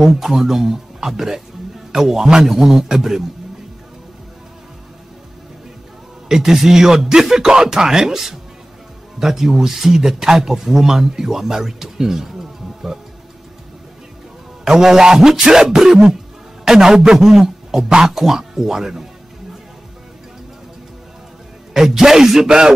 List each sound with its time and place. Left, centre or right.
0.0 s speech: centre
6.2 s speech: centre
14.6 s speech: centre
21.7 s speech: centre